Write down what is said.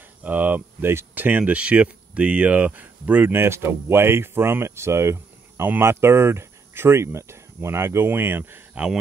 They tend to shift the brood nest away from it. So on my third treatment, when I go in, I